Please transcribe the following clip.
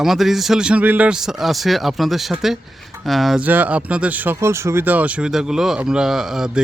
আমাদের easy solution builders আছে আপনাদের সাথে, যা আপনাদের সকল সুবিধা অসুবিধাগুলো আমরা।